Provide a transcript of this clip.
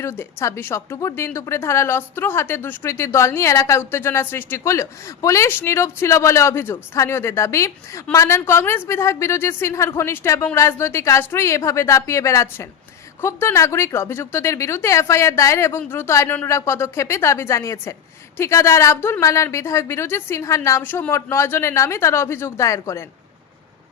বিরুদ্ধে। 26 অক্টোবর দিন দুপুরে ধারালো অস্ত্র হাতে দুষ্কৃতীর দল নিয়ে এলাকায় উত্তেজনা সৃষ্টি করলেও পুলিশ নীরব ছিল বলে অভিযোগ। স্থানীয়দের দাবি, মান্নান কংগ্রেস বিধায়ক বীরজিৎ সিনহার ঘনিষ্ঠ এবং রাজনৈতিক আশ্রয় এভাবে দাপিয়ে বেড়াচ্ছেন। ক্ষুব্ধ নাগরিকরা অভিযুক্তদের বিরুদ্ধে এফআইআর দায়ের এবং দ্রুত আইনানুগ পদক্ষেপে দাবি জানিয়েছেন। ঠিকাদার আব্দুল মান্নান বিধায়ক বীরজিৎ সিনহার নাম সহ মোট 9 জনের নামে তারা অভিযোগ দায়ের করেন।